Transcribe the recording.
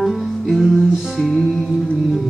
In the sea.